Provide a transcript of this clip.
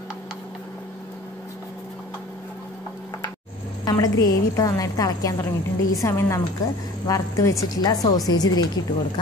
നമ്മുടെ ഗ്രേവി ഇപ്പോൾ നന്നായിട്ട് തിളയ്ക്കാൻ തുടങ്ങിയിട്ടുണ്ട്. ഈ സമയം നമുക്ക് വറുത്ത് വെച്ചിട്ടുള്ള സോസേജ് ഇതിലേക്ക് ഇട്ട് കൊടുക്കാം.